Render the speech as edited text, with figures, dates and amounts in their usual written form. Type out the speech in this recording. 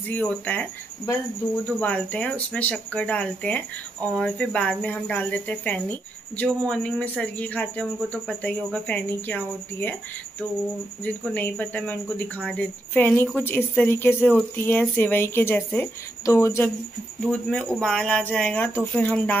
होता है। बस दूध उबालते हैं, उसमें शक्कर डालते हैं और फिर बाद में हम डाल देते हैं फैनी। जो मॉर्निंग में सरगी खाते हैं उनको तो पता ही होगा फैनी क्या होती है, तो जिनको नहीं पता मैं उनको दिखा देती। फैनी कुछ इस तरीके से होती है, सेवई के जैसे। तो जब दूध में उबाल आ जाएगा तो फिर हम डाल